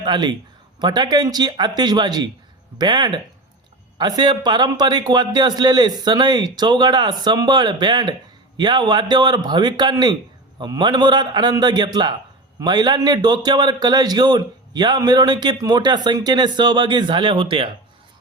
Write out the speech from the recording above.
आली. फटाक्यांची आतिषबाजी, बँड असे पारंपरिक वाद्य असलेले सनई, चौघडा, संबळ, बँड या वाद्यावर भाविकांनी मनमुराद आनंद घेतला. महिलांनी डोक्यावर कलश घेऊन या मिरवणुकीत मोठ्या संख्येने सहभागी झाल्या होत्या.